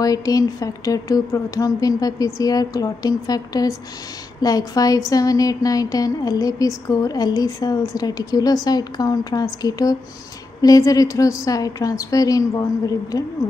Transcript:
Erythropoietin, factor 2, prothrombin by PCR, clotting factors like 5, 7, 8, 9, 10, LAP score, LE cells, reticulocyte count, transketolase erythrocyte, transferrin, von